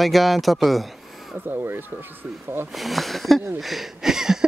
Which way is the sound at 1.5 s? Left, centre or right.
Right.